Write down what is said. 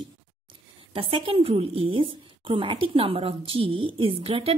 The second rule is chromatic number of G is greater